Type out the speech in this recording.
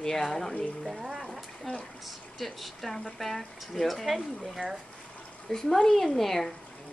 Yeah, I don't need that. Oh, stitched down the back to the tag. Teddy bear. There's money in there.